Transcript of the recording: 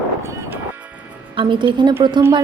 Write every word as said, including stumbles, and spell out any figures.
আমি তো এখানে প্রথমবার।